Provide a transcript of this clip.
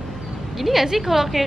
Gini gak sih kalau kayak